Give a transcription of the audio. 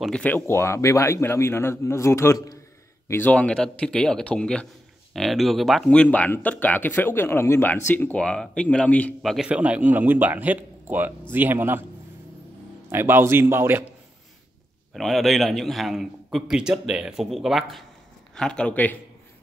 Còn cái phễu của B3X15i là nó rụt hơn, vì do người ta thiết kế ở cái thùng kia. Đấy, đưa cái bát nguyên bản, tất cả cái phễu kia nó là nguyên bản xịn của X15i và cái phễu này cũng là nguyên bản hết của J215. Đấy, bao zin bao đẹp. Phải nói là đây là những hàng cực kỳ chất để phục vụ các bác hát karaoke.